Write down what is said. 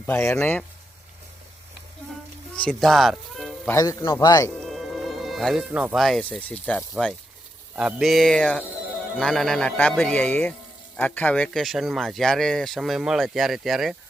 ભાઈ અને સિદ્ધાર્થ, ભાવિકનો ભાઈ, ભાવિકનો ભાઈ છે સિદ્ધાર્થભાઈ. આ બે નાના નાના ટાબરિયાએ આખા વેકેશનમાં જ્યારે સમય મળે ત્યારે ત્યારે.